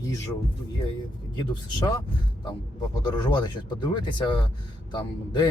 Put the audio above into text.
Їду в США, там подорожувати, щось подивитися, там день.